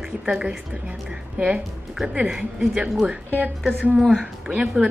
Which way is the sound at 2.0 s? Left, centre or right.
Centre.